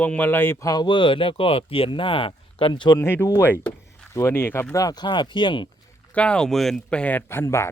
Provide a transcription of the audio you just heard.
วงมาลัย power แล้วก็เปลี่ยนหน้ากันชนให้ด้วย ตัวนี้ครับราคาเพียง 98,000 บาท